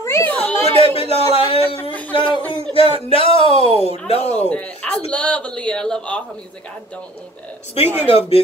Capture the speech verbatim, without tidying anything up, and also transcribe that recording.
Real. Put that bitch all like, no, no, no. I love Aaliyah. I love all her music. I don't want that. Speaking of.